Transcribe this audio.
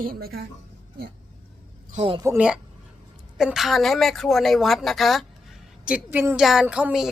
เห็นไหมคะ เนี่ย ของพวกเนี้ย เป็นทานให้แม่ครัวในวัดนะคะ จิตวิญญาณเขามี